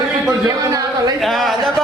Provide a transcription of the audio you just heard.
હા.